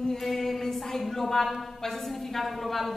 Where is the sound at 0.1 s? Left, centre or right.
Centre.